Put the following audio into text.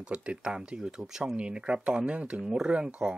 กดติดตามที่ YouTube ช่องนี้นะครับ ต่อเนื่องถึงเรื่องของ